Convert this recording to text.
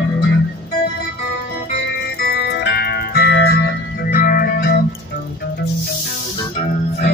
(no speech)